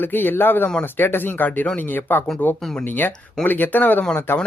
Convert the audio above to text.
உங்களுக்கு எல்லா விதமான ஸ்டேட்டஸையும் காட்டிடும். நீங்கள் எப்போ அக்கௌண்ட் ஓப்பன் பண்ணீங்க, உங்களுக்கு எத்தனை விதமான தவணை.